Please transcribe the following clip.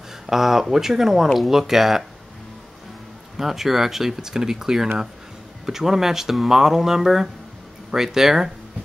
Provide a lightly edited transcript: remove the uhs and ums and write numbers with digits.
What you're going to want to look at, not sure actually if it's going to be clear enough, but you want to match the model number right there.